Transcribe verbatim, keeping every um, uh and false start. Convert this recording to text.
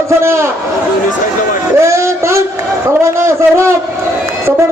सोन्या. ए, टाईट हलवाय नाही सौरभ. समोर.